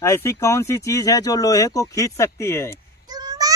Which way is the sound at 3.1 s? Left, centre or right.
Centre.